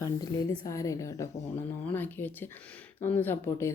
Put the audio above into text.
കണ്ടില്ലേലും സാരമില്ല കേട്ടോ. ഫോണൊന്ന് ഓണാക്കി വെച്ച് ഒന്ന് സപ്പോർട്ട് ചെയ്ത്.